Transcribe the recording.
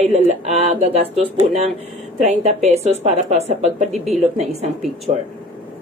Gagastos po ng 30 pesos para pa sa pagpa-develop ng isang picture.